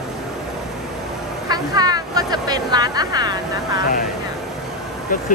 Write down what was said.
ข้างๆก็จะเป็นร้านอาหารนะคะ ใช่ เนี่ย ก็คือ